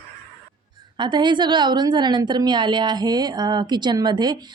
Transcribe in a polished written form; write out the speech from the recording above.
आता हे सगळं आवरून झाल्यानंतर मी आले आहे किचनमध्ये.